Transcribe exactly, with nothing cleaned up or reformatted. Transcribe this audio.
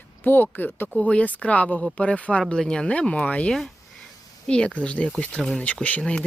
Поки такого яскравого перефарблення немає. І, як завжди, якусь травиночку ще знайде.